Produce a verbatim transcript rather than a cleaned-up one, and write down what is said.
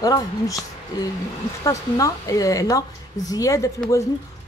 راه مش مختصنا على زيادة في الوزن.